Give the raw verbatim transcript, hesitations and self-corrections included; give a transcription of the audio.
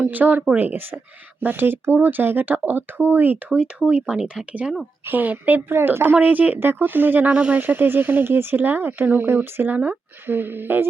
চর পড়ে গেছে, বাট এই পুরো জায়গাটা অথই থই থই পানি থাকে, জানো? হ্যাঁ, পেঁপড়া। তো তোমার এই যে দেখো, তুমি যে নানা ভাইয়ের সাথে এই যে এখানে গিয়েছিলা, একটা নৌকায় উঠছিলা না? এই যে।